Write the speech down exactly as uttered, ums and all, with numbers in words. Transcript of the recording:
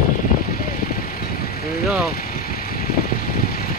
There you go.